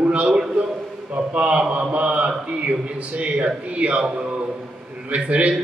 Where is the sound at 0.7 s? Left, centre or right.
Right.